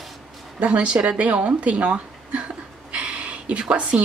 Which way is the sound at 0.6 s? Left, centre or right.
Right.